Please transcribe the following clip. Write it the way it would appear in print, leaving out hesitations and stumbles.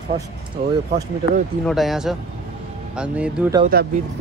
First हो, यो first metre हो, तिनवटा यहाँ छ अनि दुईवटा उता।